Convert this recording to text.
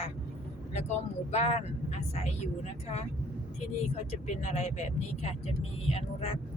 แล้วก็หมู่บ้านอาศัยอยู่นะคะ ที่นี่เขาจะเป็นอะไรแบบนี้ค่ะ จะมีอนุรักษ์